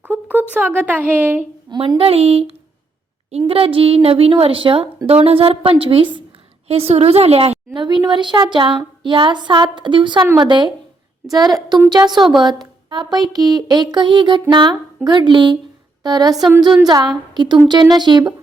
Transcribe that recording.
खूप खूप स्वागत आहे. मंडळी, इंग्रजी नवीन वर्ष 2025 हे सुरू झाले आहे. नवीन वर्षाच्या या 7 दिवसांमध्ये जर तुमच्यासोबत यापैकी एकही घटना घडली तर समजून जा की तुमचे नशीब.